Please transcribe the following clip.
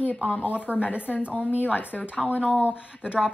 Keep all of her medicines on me, like so Tylenol, the drop.